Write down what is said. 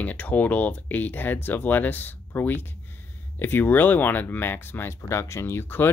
A total of 8 heads of lettuce per week. If you really wanted to maximize production, you could